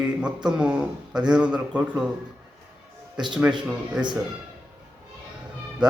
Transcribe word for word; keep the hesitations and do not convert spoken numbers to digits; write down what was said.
మొత్తము పదిహేను వందల కోట్లు ఎస్టిమేషన్ వేశారు.